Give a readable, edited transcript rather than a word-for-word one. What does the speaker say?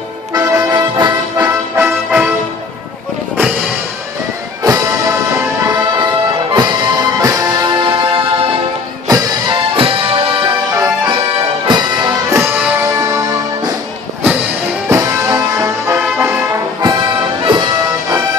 (no speech)